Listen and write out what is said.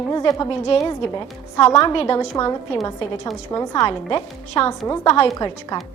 Kendiniz yapabileceğiniz gibi sağlam bir danışmanlık firmasıyla çalışmanız halinde şansınız daha yukarı çıkar.